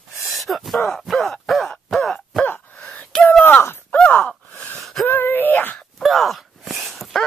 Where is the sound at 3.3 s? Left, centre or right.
Left.